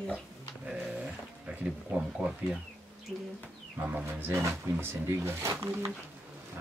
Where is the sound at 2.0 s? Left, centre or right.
Centre.